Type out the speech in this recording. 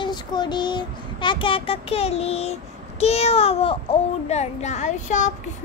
করি, একা একা খেলি, কেউ আবার ওনার না, আমি সব কিছু।